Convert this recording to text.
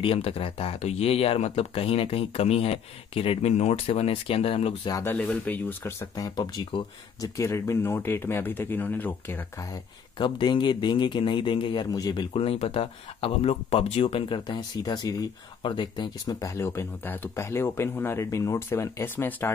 Medium तक रहता है। तो ये यार मतलब कहीं ना कहीं कमी है कि Redmi Note 7S के अंदर हम लोग ज़्यादा लेवल पे यूज़ कर सकते हैं PUBG को, जबकि Redmi Note 8 में अभी तक इन्होंने रोक के रखा है। कब देंगे, देंगे कि नहीं देंगे यार मुझे बिल्कुल नहीं पता। अब हम लोग PUBG open करते हैं सीधा सीधी और देखते हैं कि इसमें पहले ओपन होता है। तो पहले ओपन होना Redmi Note 7S में स्टार्ट।